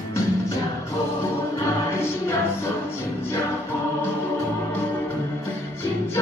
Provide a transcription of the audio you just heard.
真正好，来信耶稣真正好。真正。